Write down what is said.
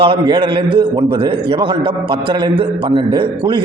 காலம் 7:30 9, யமகண்டம் 10:30 12, குளிகை.